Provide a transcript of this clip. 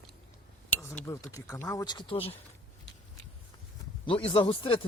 Зробив такі канавочки теж. Ну і загострити.